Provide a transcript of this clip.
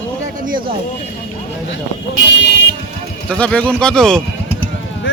চাচা, বেগুন কত?